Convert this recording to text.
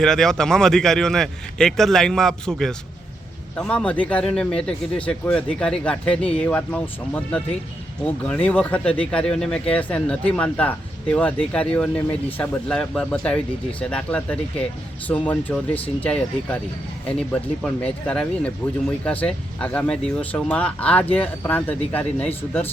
એવા તમામ અધિકારીઓને એક જ લાઇનમાં આપ શું કહેશો? તમામ અધિકારીઓને મેં તો કીધું છે, કોઈ અધિકારી ગાંઠે નહીં એ વાતમાં હું સંમત નથી. હું ઘણી વખત અધિકારીઓને મેં કહે છે, નથી માનતા તેવા અધિકારીઓને મેં દિશા બતાવી દીધી છે. દાખલા તરીકે સુમન ચૌધરી સિંચાઈ અધિકારી, એની બદલી પણ મેચ કરાવી અને ભુજ મૂક્યા છે. આગામી દિવસોમાં આ જે પ્રાંત અધિકારી નહીં સુધરશે.